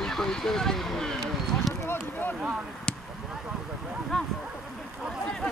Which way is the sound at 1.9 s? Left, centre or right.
Left.